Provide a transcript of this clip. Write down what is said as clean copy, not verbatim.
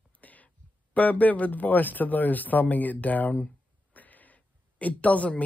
But a bit of advice to those thumbing it down. It doesn't mean